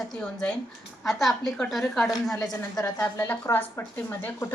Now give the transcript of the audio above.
येऊन जाईल. आता आपली कटोरी काढून झाल्याच्या नंतर आता आपल्याला क्रॉस पट्टीमध्ये कुठं